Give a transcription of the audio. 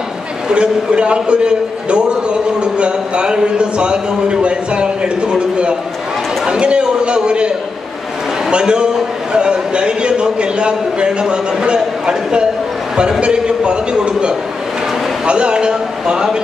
ഒരാൾക്കൊരു ഡോറ് തുറന്നു കൊടുക്കുക, താഴെ വീഴുന്ന സാധനം ഒരു വയസ്സായ എടുത്തു കൊടുക്കുക, അങ്ങനെയുള്ള ഒരു ധൈര്യം നമുക്ക് എല്ലാവർക്കും വേണം. അത് നമ്മുടെ അടുത്ത പരമ്പരയ്ക്ക് പറഞ്ഞു കൊടുക്കുക. അതാണ് മഹാബലി.